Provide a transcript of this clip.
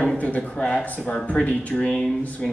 Through the cracks of our pretty dreams when